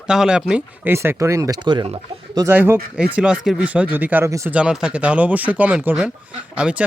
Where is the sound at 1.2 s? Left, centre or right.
Right.